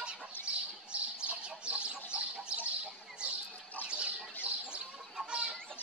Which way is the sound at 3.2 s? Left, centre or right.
Right.